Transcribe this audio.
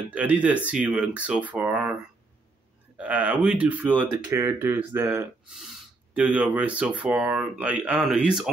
I think that's C rank so far. I really do feel like the characters that they got raised so far, like, I don't know, he's.